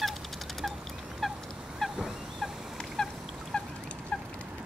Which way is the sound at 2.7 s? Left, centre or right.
Centre.